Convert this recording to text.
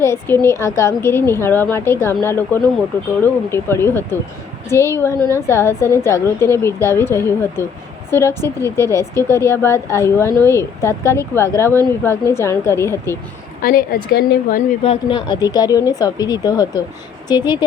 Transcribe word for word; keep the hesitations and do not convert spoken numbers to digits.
રેસ્ક્યુની આ કામગીરી નિહાળવા માટે ગામના લોકોનું મોટું ટોળું ઉમટી પડ્યું હતું, જે યુવાનોના સાહસ અને જાગૃતિને બિરદાવી રહ્યું હતું. સુરક્ષિત રીતે રેસ્ક્યુ કર્યા બાદ આ યુવાનોએ તાત્કાલિક વાગરા વન વિભાગને જાણ કરી હતી અને અજગરને વન વિભાગના અધિકારીઓને સોંપી દીધો હતો, જેથી.